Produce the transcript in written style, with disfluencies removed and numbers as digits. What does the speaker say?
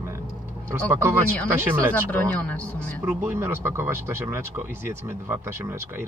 Rozpakować ptasie mleczko. Zabronione w sumie. Spróbujmy rozpakować ptasie mleczko i zjedzmy dwa ptasie mleczka. I